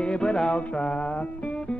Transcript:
but I'll try.